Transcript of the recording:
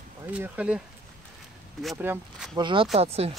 Поехали. Я прям в ажиотации.